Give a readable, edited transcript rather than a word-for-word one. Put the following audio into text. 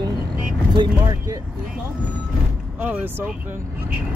Flea market. Oh, it's open.